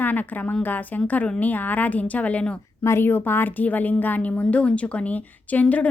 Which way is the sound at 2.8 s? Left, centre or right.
Left.